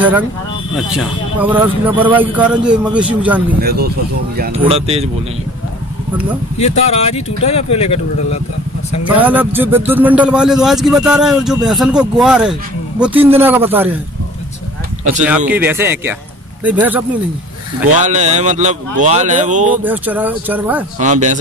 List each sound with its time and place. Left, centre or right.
0.7 s a man's voice: centre
3.6 s speech: right
6.6 s speech: centre
9.0 s a man's voice: centre
15.2 s a man's voice: centre
17.9 s speech: centre
19.8 s a man's voice: centre
21.0 s speech: centre